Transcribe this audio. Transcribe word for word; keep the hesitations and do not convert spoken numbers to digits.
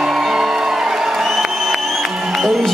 Ladies.